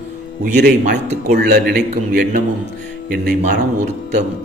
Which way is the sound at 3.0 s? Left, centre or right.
Right.